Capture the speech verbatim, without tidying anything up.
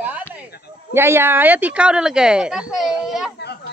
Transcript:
Ya ya, ya tikau dah lagi.